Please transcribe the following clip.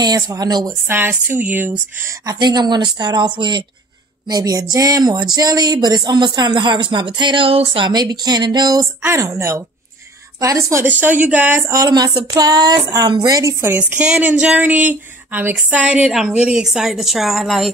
So I know what size to use. I think I'm going to start off with maybe a jam or a jelly, but it's almost time to harvest my potatoes, so I may be canning those. I don't know. But I just wanted to show you guys all of my supplies. I'm ready for this canning journey. I'm excited. I'm really excited to try.